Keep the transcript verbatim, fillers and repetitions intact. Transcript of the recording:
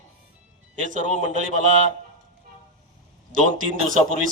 हे सर्व मंडळी मला दोन तीन दिवसापूर्वी.